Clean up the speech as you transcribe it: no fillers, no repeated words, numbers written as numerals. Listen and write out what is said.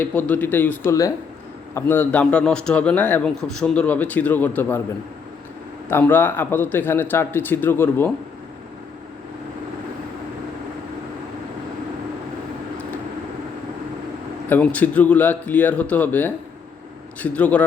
এই পদ্ধতিটা ইউজ করলে আপনাদের ড্রামটা নষ্ট হবে না এবং খুব সুন্দরভাবে ছিদ্র করতে পারবেন। তা আমরা আপাতত এখানে 4টি ছিদ্র করব। এবং ছিদ্রগুলা ক্লিয়ার হতে হবে। ছিদ্র করার।